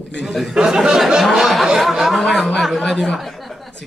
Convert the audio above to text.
Mais en vrai, le vrai débat, c'est